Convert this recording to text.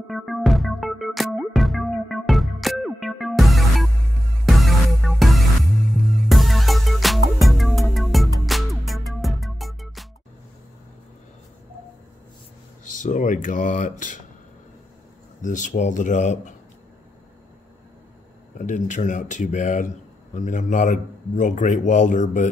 So I got this welded up. That didn't turn out too bad. I mean, I'm not a real great welder, but